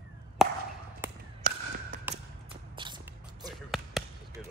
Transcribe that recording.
Okay, here we go. This is good.